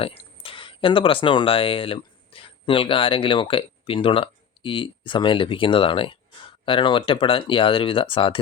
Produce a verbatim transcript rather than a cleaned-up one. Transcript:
എന്ത് പ്രശ്നമുണ്ടായാലും നിങ്ങൾക്ക് ആരെങ്കിലുമൊക്കെ പിന്തുണ ഈ സമയം ലഭിക്കുന്നതാണ്. കാരണം ഒറ്റപ്പെടാൻ യാതൊരുവിധ സാധ്യത.